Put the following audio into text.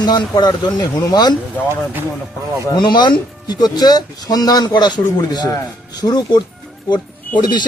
সন্ধান করার জন্য হনুমান কি করছে, সন্ধান করা শুরু করে দিছে। শুরু করে দিছে।